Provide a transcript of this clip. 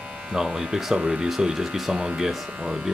Now it picks up already, so you just give some more gas or a bit.